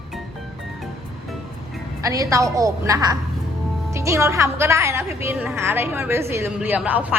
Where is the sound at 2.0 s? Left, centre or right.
Centre.